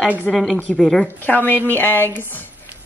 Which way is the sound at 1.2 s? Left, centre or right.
Left.